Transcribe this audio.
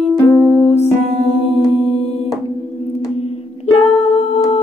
Do, si. La.